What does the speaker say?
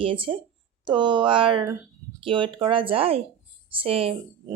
গিয়েছে। তো আর কি ওয়েট করা যায়? সে।